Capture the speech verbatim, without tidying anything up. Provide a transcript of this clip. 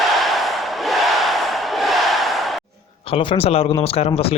Hello friends, എല്ലാവർക്കും നമസ്കാരം. Wrestling.